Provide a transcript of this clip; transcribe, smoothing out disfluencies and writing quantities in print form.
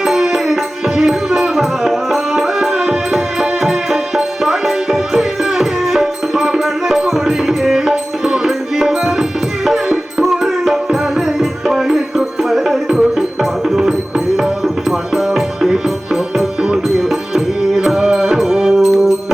சின்னவானே பழங்கு சிலையே பவள கொடியே துறங்கி வருகிறே ஒரு தலை மயக்கும் மலர் கொடி மாந்தோடை கேளாரும் மண்ணாரும் கேட்கும் கோயில் நீதானோ.